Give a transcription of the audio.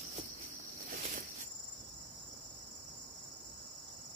(no speech)